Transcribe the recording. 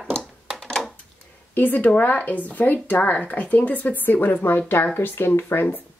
Isadora is very dark. I think this would suit one of my darker skinned friends.